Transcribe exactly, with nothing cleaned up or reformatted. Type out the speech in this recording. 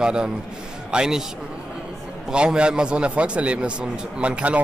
Und eigentlich brauchen wir halt mal so ein Erfolgserlebnis und man kann auch